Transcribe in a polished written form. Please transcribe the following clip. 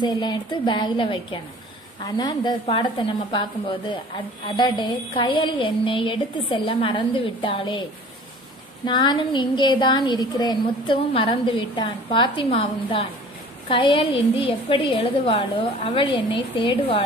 எல்லாம் எடுத்து பேக்கில் வைக்கணும். ஆனால் இந்த பாடத்தை நம்ம பார்க்கும்போது, அடடே கயல் என்னை எடுத்து செல்ல மறந்து விட்டாளே, நானும் இங்கேதான் இருக்கிறேன், முத்துவும் மறந்து விட்டான், பாத்திமாவும் தான். கயல் இன்றி எப்படி எழுதுவாளோ, அவள் என்னை தேடுவாள்.